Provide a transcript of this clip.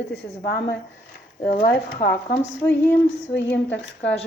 З вами лайфхаком своїм, так скажемо.